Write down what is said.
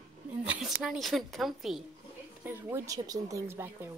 And it's not even comfy. There's wood chips and things back there.